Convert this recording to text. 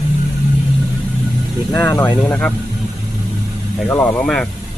ติดหน้าหน่อยนึงนะครับ แต่ก็หล่อมากๆ